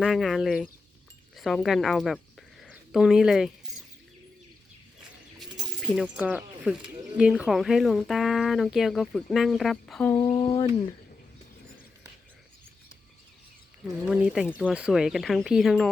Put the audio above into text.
หน้างานเลย ซ้อมกันเอาแบบ ตรงนี้เลย พี่นกก็ฝึกยืนของให้หลวงตา น้องเกียวก็ฝึกนั่งรับพร วันนี้แต่งตัวสวยกันทั้งพี่ทั้งน้อง